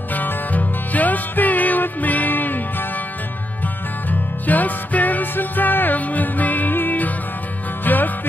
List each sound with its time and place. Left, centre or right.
0.1 s music: left
4.1 s music: left